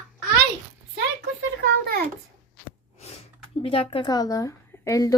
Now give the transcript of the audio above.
Ay sen kusur kaldı. Bir dakika kaldı. 50.